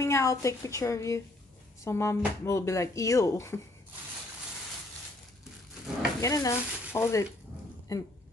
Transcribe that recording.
I'll take picture of you. So mom will be like, ew. Ganun na. Hold it. And